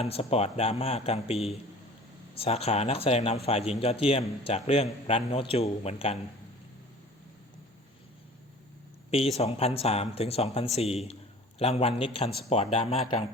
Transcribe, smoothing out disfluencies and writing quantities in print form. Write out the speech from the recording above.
สปอร์ตดราม่ากรังปรี สาขานักแสดงนำฝ่ายหญิงยอดเยี่ยมจากเรื่องรันโนจูเหมือนกัน ปี 2003 ถึง 2004 รางวัลนิคคันสปอร์ตดราม่ากรัง